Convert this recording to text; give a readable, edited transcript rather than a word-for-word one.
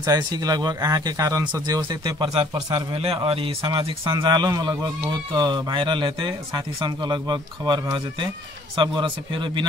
चाहै छी कि लगभग अहाँके कारणसँ जे हो से एते प्रचार प्रसार भेलै और ई सामाजिक सञ्जालोमे लगभग बहुत वायरल हेतै, साथी सबके लगभग खबर भऽ जेतै, सब गोरे से फेरो।